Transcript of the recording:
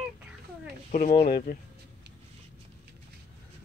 Put them on, Avery.